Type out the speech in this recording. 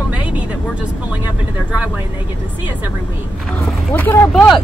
Maybe that we're just pulling up into their driveway and they get to see us every week. Look at our book.